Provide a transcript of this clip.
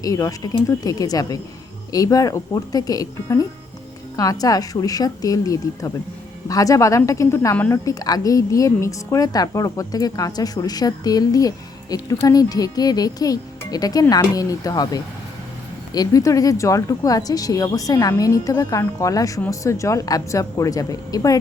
এই রসটা কিন্তু থেকে যাবে। এইবার ওপর থেকে একটুখানি কাঁচা সরিষার তেল দিয়ে দিতে হবে। ভাজা বাদামটা কিন্তু নামানোর ঠিক আগেই দিয়ে মিক্স করে তারপর ওপর থেকে কাঁচা সরিষার তেল দিয়ে একটুখানি ঢেকে রেখেই এটাকে নামিয়ে নিতে হবে। এর ভিতরে যে জলটুকু আছে সেই অবস্থায় নামিয়ে নিতে হবে, কারণ কলা সমস্ত জল অ্যাবজর্ব করে যাবে। এবার।